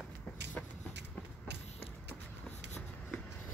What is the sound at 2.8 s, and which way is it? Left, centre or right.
Shuffle, centre.